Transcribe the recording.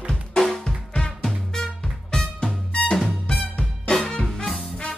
(no speech)